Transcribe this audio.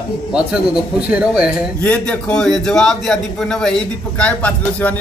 पाछे तो खुश ही रहे है। ये देखो, ये जवाब दिया दीपक ने भाई, दीपक का पाछे तो शिवानी।